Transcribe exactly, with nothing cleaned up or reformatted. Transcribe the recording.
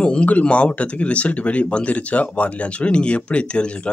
உங்கள் மாவட்டத்துக்கு ரிசல்ட் வெளியே வந்துருச்சா வரலையான்னு சொல்லி நீங்கள் எப்படி தெரிஞ்சுக்கலாம்?